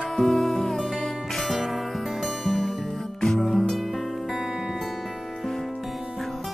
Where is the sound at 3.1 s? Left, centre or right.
Centre.